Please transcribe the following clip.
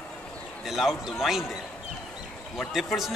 They allowed the wine there. What they personally